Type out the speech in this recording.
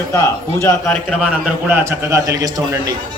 యొక్క పూజా కార్యక్రమాన్ని అందరూ కూడా చక్కగా తిలకిస్తూ ఉండండి.